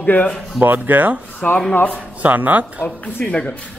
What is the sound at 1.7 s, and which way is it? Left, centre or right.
Speech, left.